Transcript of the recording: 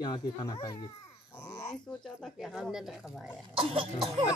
यहाँ के खाना खाएंगे? नहीं सोचा था। हमने तो खवाया है।